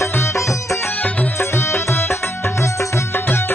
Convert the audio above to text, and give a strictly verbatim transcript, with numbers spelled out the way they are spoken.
(no speech)